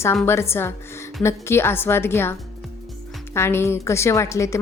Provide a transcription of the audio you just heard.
सांबरचा नक्की आस्वाद घ्या आणि कसे वाटले ते.